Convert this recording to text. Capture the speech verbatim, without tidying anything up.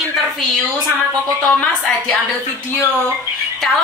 Interview sama Koko Thomas, eh, diambil video. Kalau